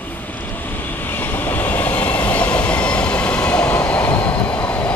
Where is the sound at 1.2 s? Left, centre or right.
Left.